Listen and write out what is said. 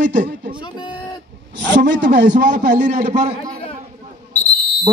सुमित भैंसवाल पहली रेड पर।